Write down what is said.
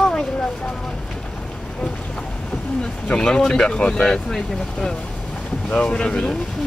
Возьмем домой. Тём, нам тебя хватает. Смотрите, построила. Да, уже видел.